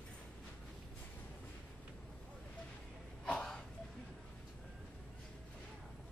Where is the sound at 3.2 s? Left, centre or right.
Centre.